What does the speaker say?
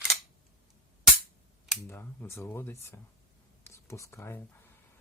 Да, заводиться, спускає.